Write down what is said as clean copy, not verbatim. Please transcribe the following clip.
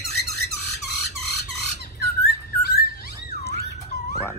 Các bạn.